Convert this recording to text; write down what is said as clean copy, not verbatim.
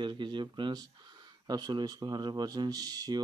कीजिए। फ्रेंड्स, आप सब लोग इसको 100% श्योर।